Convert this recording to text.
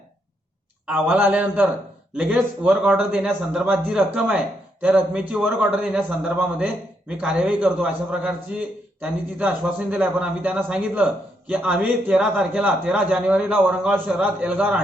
अहवाल आल्यानंतर लगेच वर्क ऑर्डर देण्यासंदर्भात जी रक्कम आहे त्या रकमेची वर्क ऑर्डर देण्यासंदर्भामध्ये मी कार्यवाही करतो, अशा प्रकारची त्यांनी तिथं आश्वासन दिलं आहे. पण आम्ही त्यांना सांगितलं की आम्ही 13 तारखेला 13 जानेवारीला वरणगाव शहरात एल्गार.